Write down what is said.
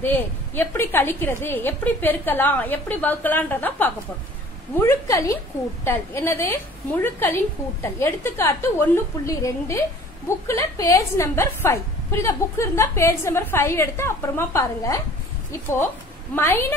எப்படி கழிக்கிறது, எப்படி பெருக்கலாம், எப்படி வகுக்கலாம்ன்றத பார்க்க போறோம். முழுக்களின் கூட்டல் என்னது? முழுக்களின் கூட்டல். எடுத்துக்காட்டு 1.2, புக்ல பேஜ் நம்பர் 5. புரியுதா? புக் இருந்தா பேஜ் நம்பர் 5 எடுத்து அப்புறமா பாருங்க. இப்போ